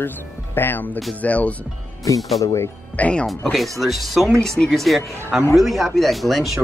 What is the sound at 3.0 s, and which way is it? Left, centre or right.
Speech, centre.